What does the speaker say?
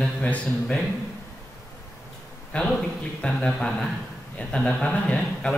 Question bank. Kalau diklik tanda panah, ya tanda panah ya. Kalau